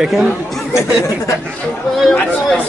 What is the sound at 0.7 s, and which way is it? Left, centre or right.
Speech, left.